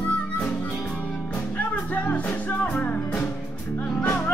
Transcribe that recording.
Every time she's alright.